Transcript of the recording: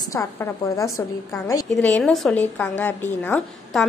Start பண்ண போகிறதா சொல்லியிருக்காங்க. இதில் என்ன சொல்லியிருக்காங்க அப்படின்னா,